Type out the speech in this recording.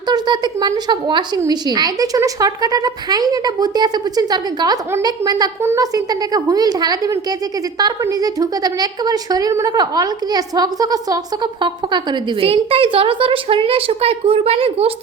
আন্তর্জাতিক মানে সব ওয়াশিং মেশিন। আইদের শোনো, শর্টকাট একটা ফাইন একটা বুদ্ধি আছে বুঝছেন, যার গাছ অনেক মেন্দা, কোনো চিন্তা নেই, হুইল ঢালা দিবেন কেজি কেজি, তারপর নিজে ঢুকে দেবেন, একেবারে শরীর মনে করো অল ক্লিয়ার, ঝকঝকা চকচকা ফকফকা করে দিবে। চিন্তাই জড়ো জড়ো শরীরে শুকায়, কুরবানি গোস্ত।